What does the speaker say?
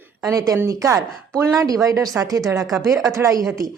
અને તેમની car પુલના divider સાથે ધડાકાભેર અથડાઈ હતી.